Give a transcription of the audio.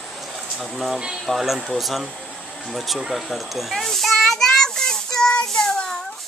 अपना पालन पोषण बच्चों का करते हैं।